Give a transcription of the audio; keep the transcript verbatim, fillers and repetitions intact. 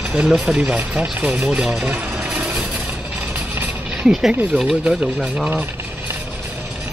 Đến lúc phải đi vào Costco mua đồ đây. Ghé cái rượu, có rượu nào ngon không?